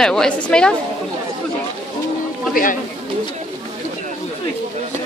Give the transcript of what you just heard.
What is this made of? Could be iron.